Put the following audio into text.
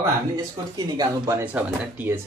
अब हामीले यसको के निकाल्नु पर्ने छ भन्दा टिएच।